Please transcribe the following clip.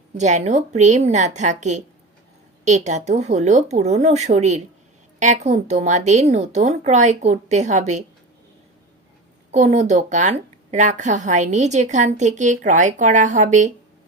যেন প্রেম না থাকে। এটা তো হলো পুরনো শরীর, এখন তোমাদের নতুন ক্রয় করতে হবে। কোনো দোকান রাখা হয়নি যেখান থেকে ক্রয় করা হবে।